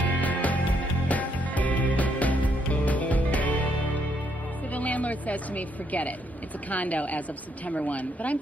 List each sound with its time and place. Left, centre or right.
0.2 s music: left
4.7 s music: left
6.7 s a woman's voice: left